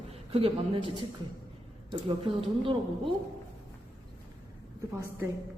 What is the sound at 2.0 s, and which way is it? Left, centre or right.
A woman's voice, right.